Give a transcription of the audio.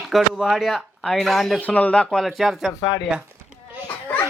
कडू भाड्या आईनं आणल्या सुनाला दाखवायला चार चार साड्या.